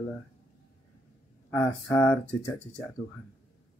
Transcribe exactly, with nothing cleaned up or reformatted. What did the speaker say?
Asar jejak-jejak Tuhan.